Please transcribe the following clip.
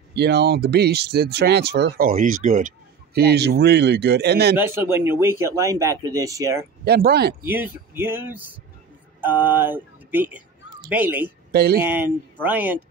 You know, the beast, the transfer. Oh, he's good. He's really good. And then especially when you're weak at linebacker this year. And Bryant. Use Bailey. And Bryant.